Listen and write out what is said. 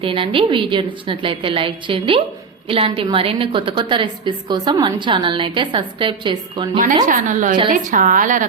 ఇదేనండి. వీడియో నచ్చినట్లయితే లైక్ చేయండి. ఇలాంటి మరిన్ని కొత్త కొత్త రెసిపీస్ కోసం మన ఛానల్ని అయితే సబ్స్క్రైబ్ చేసుకోండి. మన ఛానల్లో అయితే చాలా.